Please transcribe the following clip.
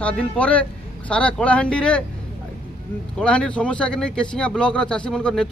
7 ଦିନ ପରେ ସାରା କଳାହାଣ୍ଡିରେ କଳାହାଣ୍ଡିର ସମସ୍ୟାକେ ନେଇ କେସିଙ୍ଗା ବ୍ଲକର ଚାଷୀମାନଙ୍କର।